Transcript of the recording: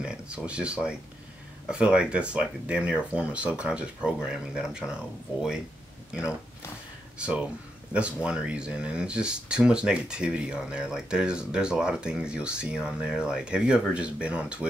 So it's just like, I feel like that's like a damn near a form of subconscious programming that I'm trying to avoid, you know? So that's one reason. And it's just too much negativity on there. Like there's a lot of things you'll see on there. Like, have you ever just been on Twitter?